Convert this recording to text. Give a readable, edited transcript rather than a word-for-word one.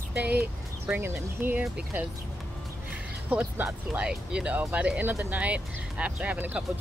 State, bringing them here because what's not to like, you know, by the end of the night, after having a couple